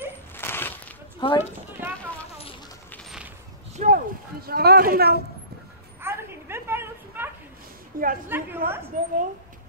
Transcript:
Hoi. Zo, dit is waarom nou? Aardig in de wit bijna op zijn bek. Ja, dat is lekker hoor. Dubbel.